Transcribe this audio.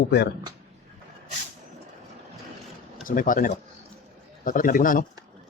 Cooper. Saan ba yung pattern nito? Dapat pala tinabi ko na, no?